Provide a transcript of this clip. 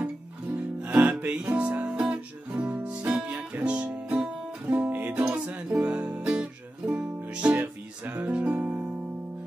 Un paysage si bien caché, et dans un nuage, le cher visage.